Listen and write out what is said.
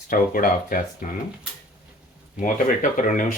Stove కూడా of చేస్తున్నాను. మూత పెట్టి ఒక 2 నిమిషాలు.